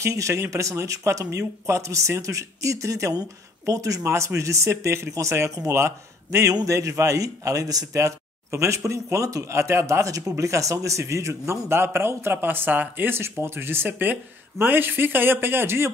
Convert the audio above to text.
King chega a impressionantes 4.431 pontos máximos de CP que ele consegue acumular. Nenhum deles vai ir além desse teto. Pelo menos por enquanto, até a data de publicação desse vídeo, não dá para ultrapassar esses pontos de CP, mas fica aí a pegadinha.